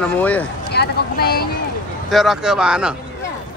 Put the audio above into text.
មួយ គេឲ្យតែកូនក្មេង ទេរស់កើបានហ៎។